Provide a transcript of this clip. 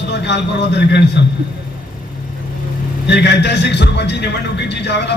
सुद्धा काल परवा त्या ठिकाणी संपली. एक ऐतिहासिक स्वरूपाची निवडणुकीची ज्यावेळेला.